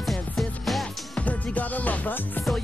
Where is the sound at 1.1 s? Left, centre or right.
Left.